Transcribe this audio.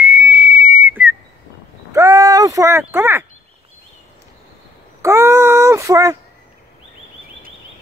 Kom voor, kom maar. Kom voor.